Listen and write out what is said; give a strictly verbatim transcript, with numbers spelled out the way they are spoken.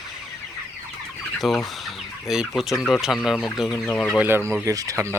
তো এই প্রচণ্ড ঠান্ডার মধ্যেও কিন্তু আমার ব্রয়লার মুরগির ঠান্ডা।